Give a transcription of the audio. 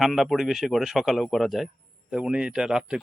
ঠান্ডা পরিবেশে করে, সকালেও করা যায়। তো উনি এটা রাত্রে।